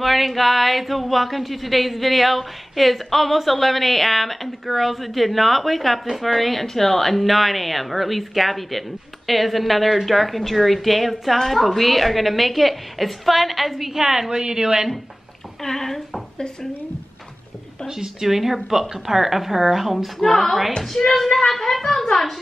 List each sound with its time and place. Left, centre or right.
0.0 s a sound: centre
6.6 s a sound: centre
14.3 s speech: right
15.6 s speech: centre
17.8 s speech: centre
20.2 s a woman's voice: centre